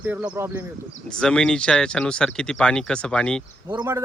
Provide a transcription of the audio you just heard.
पेरूला प्रॉब्लेम येतो. जमिनीच्या याच्यानुसार किती पाणी, कसं पाणी. मुरमाड.